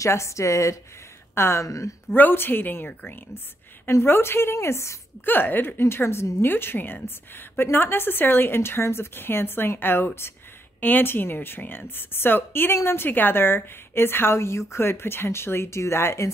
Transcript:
Suggested rotating your greens. And rotating is good in terms of nutrients, but not necessarily in terms of canceling out antinutrients. So eating them together is how you could potentially do that.